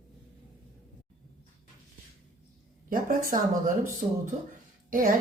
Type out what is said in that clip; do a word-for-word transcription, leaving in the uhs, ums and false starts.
Yaprak sarmalarım soğudu. Eğer